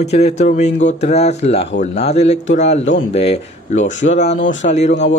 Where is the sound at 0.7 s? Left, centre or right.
Left.